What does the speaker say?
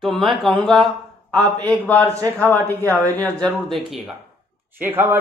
तो मैं कहूँगा आप एक बार शेखावाटी की हवेलियां जरूर देखिएगा।